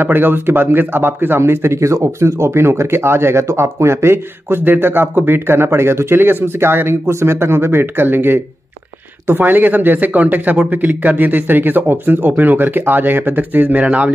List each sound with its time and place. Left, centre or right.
0.0 s a man's voice: right